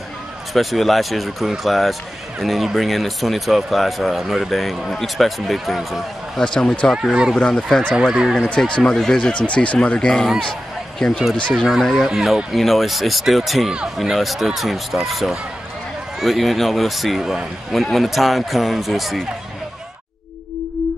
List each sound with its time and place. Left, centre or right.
0.5 s a man's voice: centre
6.4 s speech: centre
7.9 s speech: centre
8.4 s speech: centre
11.8 s a man's voice: centre
12.5 s a man's voice: centre